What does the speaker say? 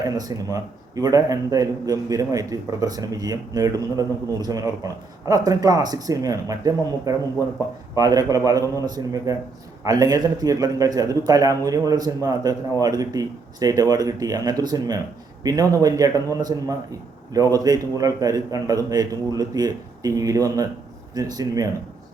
എന്ന സിനിമ ഇവിടെ എന്തായാലും ഗംഭീരമായിട്ട് പ്രദർശന വിജയം നേടുമെന്നുള്ളത് നമുക്ക് 100% ഉറപ്പാണ്. അത് അത്രയും ക്ലാസിക് സിനിമയാണ്. മറ്റേ മമ്മൂക്കയുടെ മുമ്പ് വന്ന പാതിര കൊലപാതകം എന്ന് പറഞ്ഞ സിനിമയൊക്കെ അല്ലെങ്കിൽ തന്നെ തിയേറ്ററിലധികം കളിച്ചത് അതൊരു കലാമൂല്യമുള്ളൊരു സിനിമ, അദ്ദേഹത്തിന് അവാർഡ് കിട്ടി, സ്റ്റേറ്റ് അവാർഡ് കിട്ടി, അങ്ങനത്തെ ഒരു സിനിമയാണ്. പിന്നെ വന്ന വല്യേട്ടൻ എന്ന് പറഞ്ഞ സിനിമ ലോകത്തിലെ ഏറ്റവും കൂടുതൽ ആൾക്കാർ കണ്ടതും ഏറ്റവും കൂടുതൽ TV-യിൽ വന്ന സിനിമയാണ്.